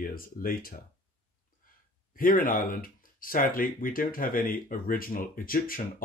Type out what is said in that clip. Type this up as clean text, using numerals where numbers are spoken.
Years later. Here in Ireland, sadly, we don't have any original Egyptian